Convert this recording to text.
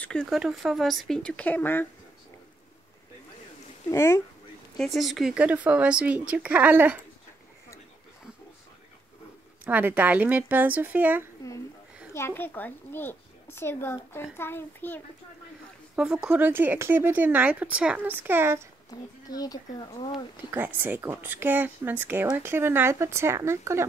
Skygger du for vores videokamera? Ja, det er til skygger du for vores video, Carla. Var det dejligt med et bad, Sofia? Mm. Jeg kan godt lide se voksentegnefilm. Hvorfor kunne du ikke lide at klippe din negl på tæerne, skat? Det er fordi, det gør ondt. Det gør altså ikke ondt, skat. Man skal jo have klippet negl på tæerne. Gå lige.